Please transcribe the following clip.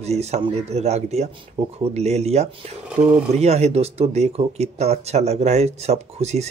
जी सामने रख दिया, वो खुद ले लिया। तो बढ़िया है दोस्तों, देखो कितना अच्छा लग रहा है, सब खुशी से।